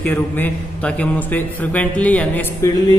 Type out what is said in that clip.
के रूप में, ताकि हम उस पर फ्रिक्वेंटली यानी स्पीडली।